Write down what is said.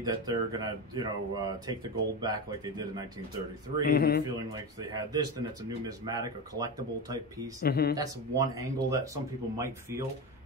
That they're gonna, take the gold back like they did in 1933, and feeling like they had this, then it's a numismatic or collectible type piece. That's one angle that some people might feel.